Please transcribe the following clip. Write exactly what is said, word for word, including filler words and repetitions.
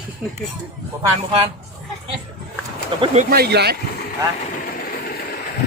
บ่ผ่านบ่ผ่าน ต้องไปฝึกมาอีกหลาย ฮะ